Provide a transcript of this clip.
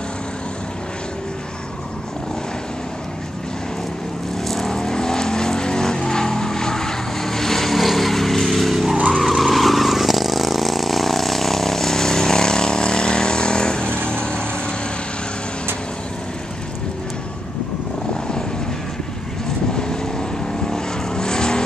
(no speech)